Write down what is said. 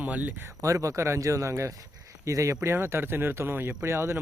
மறுபக்கம் ரஞ்சிதம் தாங்க. இதை எப்படியான தடுத்து நிறுத்தணும், எப்படியாவது.